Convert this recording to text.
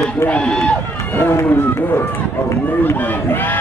Cameron Burke of Mainland.